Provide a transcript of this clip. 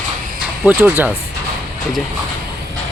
প্রচুর জাহাজ, এই যে।